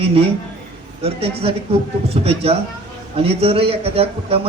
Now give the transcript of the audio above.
तर त्यांच्यासाठी खूप खूप शुभेच्छा. आणि जर एखाद्या कुठल्या.